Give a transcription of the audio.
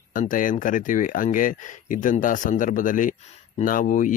ಅಂತ ಏನು ಕರಿತೀವಿ, ಹಂಗೆ ಇದ್ದಂಥ ಸಂದರ್ಭದಲ್ಲಿ ನಾವು.